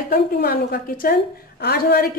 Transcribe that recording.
Welcome to Manuka kitchen. आज हमारे